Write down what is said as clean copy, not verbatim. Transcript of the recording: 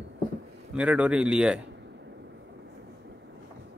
मेरा डोरी लिया है।